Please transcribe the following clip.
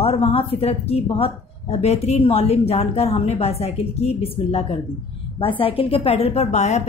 और वहाँ फितरत की बहुत बेहतरीन मुअल्लिम जानकर हमने बाईसाइकिल की बिस्मिल्लाह कर दी। बाईसाइकिल के पैडल पर बायां।